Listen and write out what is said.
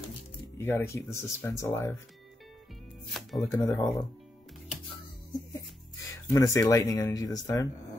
You gotta keep the suspense alive. Oh, look, another holo. I'm gonna say lightning energy this time.